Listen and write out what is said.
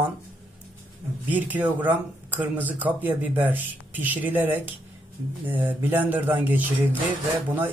1 kilogram kırmızı kapya biber pişirilerek blenderdan geçirildi ve buna